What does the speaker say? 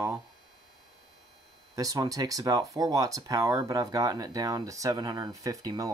This one takes about 4 watts of power, but I've gotten it down to 750